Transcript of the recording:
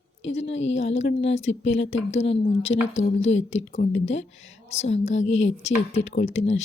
ಇದನ್ನು ಈ ಆಲೂಗಡ್ಡೆನ ಸಿಪ್ಪೆ ಎಲ್ಲ ತೆಗೆದು ನಾನು ಮುಂಚೆನೇ ತೊಳೆದು ಎತ್ತಿಟ್ಕೊಂಡಿದ್ದೆ. ಸೊ ಹಂಗಾಗಿ ಹೆಚ್ಚಿ ಎತ್ತಿಟ್ಕೊಳ್ತೀನಿ.